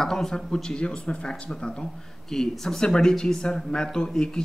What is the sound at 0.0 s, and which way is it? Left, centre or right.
Speech, centre.